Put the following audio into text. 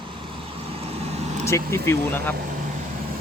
เช็คที่ฟิวส์นะครับ